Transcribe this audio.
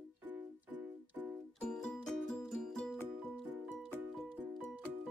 (no speech)